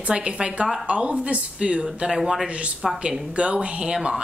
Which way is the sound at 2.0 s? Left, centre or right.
Centre.